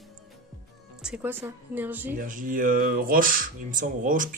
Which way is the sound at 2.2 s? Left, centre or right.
Right.